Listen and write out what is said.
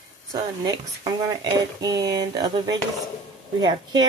So next, I'm going to add in the other veggies. We have carrots.